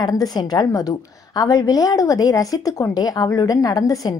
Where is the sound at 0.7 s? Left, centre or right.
Left.